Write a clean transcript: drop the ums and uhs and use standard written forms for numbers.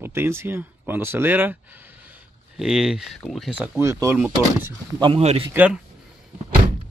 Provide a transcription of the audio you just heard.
Potencia, cuando acelera, como que sacude todo el motor, dice. Vamos a verificar.